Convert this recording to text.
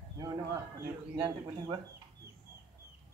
Nyoe, nyoe, ah. Nyan tu boleh, bah.